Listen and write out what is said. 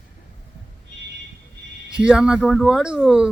చీ అన్నటువంటి వాడు.